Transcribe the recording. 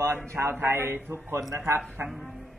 ชาวไทยทุกคนนะครับ ทั้ง